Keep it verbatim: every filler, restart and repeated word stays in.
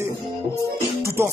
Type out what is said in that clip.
Tout en